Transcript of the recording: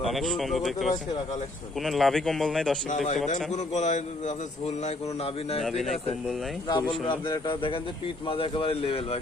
অনেক সুন্দর দেখতে পাচ্ছেন। সেরা কালেকশন। কোনো লাভি কম্বল নাই দর্শক দেখতে পাচ্ছেন। কোনো গলায় আপনার ঝোল নাই, কোনো নাভি নাই, নাভি নাই, কম্বল নাই, ডাবল আপনার একটা দেখেন যে পিঠ মাঝে একেবারে লেভেল ভাই।